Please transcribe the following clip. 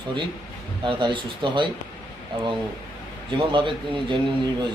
শরীর তাড়াতাড়ি সুস্থ হয় এবং যেমনভাবে তিনি দৈনন্দিন।